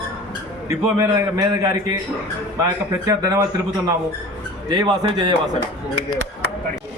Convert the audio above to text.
Depot manager గారికి మా యొక్క ప్రత్యేక ధన్యవాదాలు తెలుపుతున్నాము. జై వాసవి, జై వాసవి.